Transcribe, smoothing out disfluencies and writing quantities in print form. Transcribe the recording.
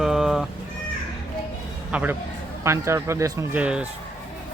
આપણે પાંચાળ પ્રદેશનું જે.